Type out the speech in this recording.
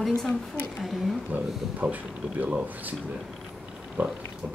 Holding some food, I don't know. No, the pouch will be a lot of seed there. But.